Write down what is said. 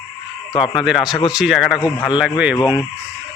তো আপনাদের আশা করছি জায়গাটা খুব ভালো লাগবে এবং।